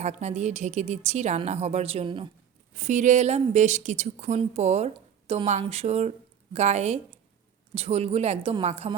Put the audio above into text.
ঢাকনা দিয়ে ঢেকে দিচ্ছি রান্না হবার জন্য। ফিরে এলাম বেশ কিছুক্ষণ পর। তো মাংসর গায়ে ঝোলগুলো একদম মাখা।